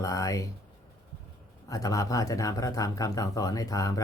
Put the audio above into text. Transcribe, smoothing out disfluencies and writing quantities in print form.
หลาย อาตมาภาพจะนำพระธรรมคำสั่งสอนในทางพระ